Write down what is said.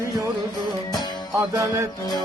Yordu, adalet.